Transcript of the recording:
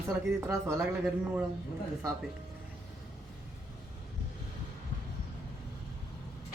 माणसाला किती त्रास व्हायला लागला गरमीमुळं. साप आहे.